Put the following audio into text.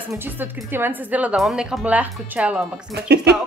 Smo čisto odkriti, meni se zdelo, da imam nekam lahko čelo, ampak sem pač mislila,